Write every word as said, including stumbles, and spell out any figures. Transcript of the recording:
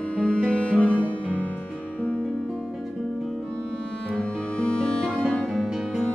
(no speech)